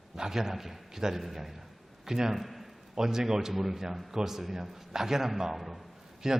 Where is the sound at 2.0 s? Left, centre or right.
Centre.